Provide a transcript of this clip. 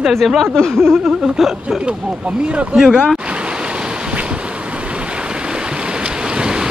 Dari sebelah tuh. Saya kira gua kamera. Iya kah?